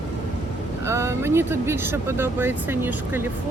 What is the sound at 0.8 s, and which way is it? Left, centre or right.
Speech, centre.